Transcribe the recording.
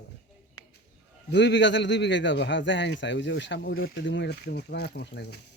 2 বিঘা চাইলে 2 বিঘাই যাবো। হ্যাঁ, যাই চাই ওই যে ওই সামনে ওইটা দিব, এটা দিব, সমস্যা নাই কোনো।